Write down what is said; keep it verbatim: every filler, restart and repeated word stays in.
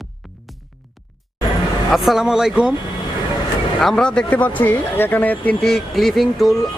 আসসালামু আলাইকুম। আমরা দেখতে পাচ্ছি এখানে তিনটি ক্লিপিং টুল।